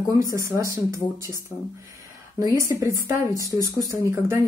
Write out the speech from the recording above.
Знакомиться с вашим творчеством. Но если представить, что искусство никогда не